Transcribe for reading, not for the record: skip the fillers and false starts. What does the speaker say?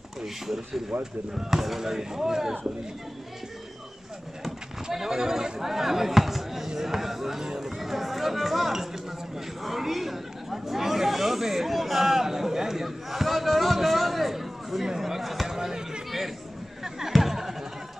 Pero es el Walter, la bola de. Profe, a la calle.